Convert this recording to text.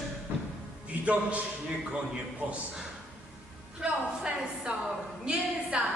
Widocznie go nie pozna. Profesor, nie za.